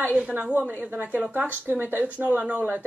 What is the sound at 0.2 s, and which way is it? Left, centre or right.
A woman's voice, right.